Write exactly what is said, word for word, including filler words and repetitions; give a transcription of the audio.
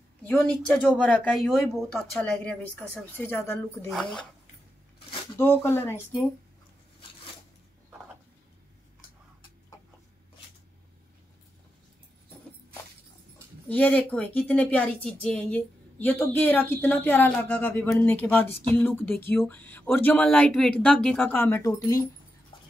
यो नीचे जो वर्क है यो ही बहुत अच्छा लग रहा है, इसका सबसे ज्यादा लुक दे रहा है। दो कलर है इसके। ये देखो ये कितने प्यारी चीजें हैं ये। ये तो घेरा कितना प्यारा लगेगा अभी बनने के बाद, इसकी लुक देखियो। और जमा लाइट वेट धागे का काम है टोटली।